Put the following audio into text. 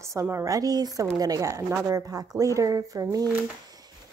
Some already, so I'm gonna get another pack later for me.